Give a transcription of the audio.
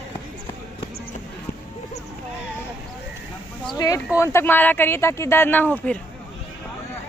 Straight कोन तक मारा करिए ताकि दर्द ना हो फिर।